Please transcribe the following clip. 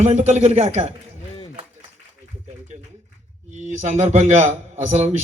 మహిమ కలుగును గాక. ఈ సందర్భంగా అసలు.